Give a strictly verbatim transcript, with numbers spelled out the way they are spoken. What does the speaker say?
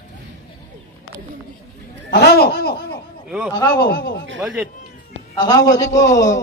Akaakoo. Akaakoo. Maal jettu? Akaakoo, xiqqoo.